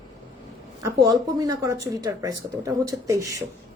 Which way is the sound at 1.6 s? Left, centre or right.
Centre.